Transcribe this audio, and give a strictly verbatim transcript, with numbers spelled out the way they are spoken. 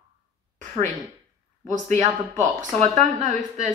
print was the other box. So I don't know if there's